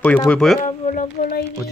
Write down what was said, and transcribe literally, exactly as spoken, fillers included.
보여, 보여, 보여?